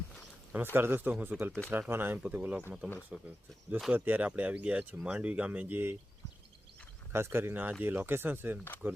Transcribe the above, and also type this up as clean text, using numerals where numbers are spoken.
નમસ્કાર દોસ્તો, હું છું કલ્પેશ રાઠવાના એમ પોતે બ્લોગમાં તમારું સ્વાગત છે. દોસ્તો, અત્યારે આપણે આવી ગયા છે માંડવી ગામે, જે ખાસ કરીને આ જે લોકેશન છે.